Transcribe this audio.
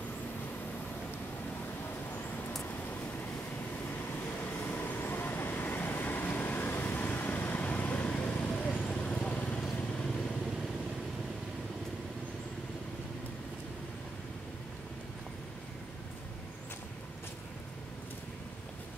(no speech)